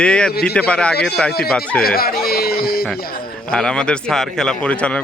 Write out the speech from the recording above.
দিতে পারে আগে তাইতে পাচ্ছে। হ্যাঁ। আর আমাদের স্যার খেলা পরিচালনা।